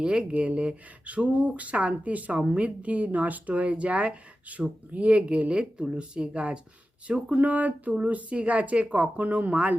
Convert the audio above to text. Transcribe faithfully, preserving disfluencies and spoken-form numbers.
গেলে সুখ শান্তি সমৃদ্ধি নষ্ট হয়ে যায় শুকিয়ে গেলে তুলসী গাছ। শুকনো তুলসী গাছে কখনো মা।